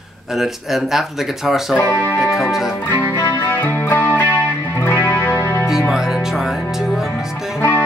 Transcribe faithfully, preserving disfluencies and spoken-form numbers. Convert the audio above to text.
And it's and after the guitar solo, it comes a E minor, trying to understand.